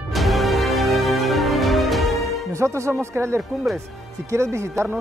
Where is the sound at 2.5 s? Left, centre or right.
Right.